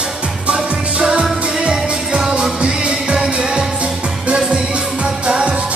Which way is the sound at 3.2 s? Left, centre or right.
Centre.